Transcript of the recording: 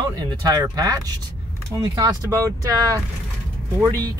And the tire patched. Only cost about 40